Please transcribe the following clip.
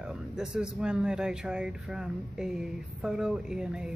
This is one that I tried from a photo in a